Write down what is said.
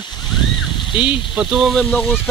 И пътуваме много успешно.